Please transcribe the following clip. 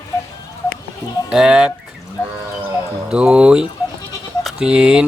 1 2 3।